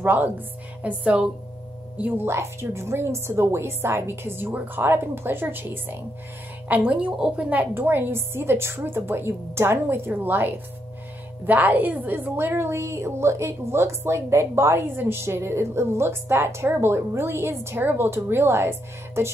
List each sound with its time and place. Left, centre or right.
0.0 s a woman's voice: right
6.7 s a woman's voice: centre